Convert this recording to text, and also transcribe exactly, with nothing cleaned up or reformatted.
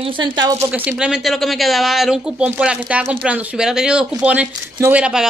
Un centavo, porque simplemente lo que me quedaba era un cupón por la que estaba comprando. Si hubiera tenido dos cupones, no hubiera pagado.